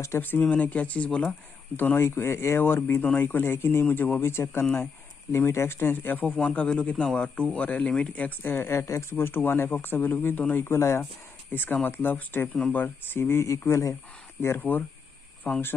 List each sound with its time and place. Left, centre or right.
0.2 s speech: centre
1.8 s speech: left
6.2 s speech: centre
8.6 s speech: left
11.5 s speech: left
14.6 s speech: left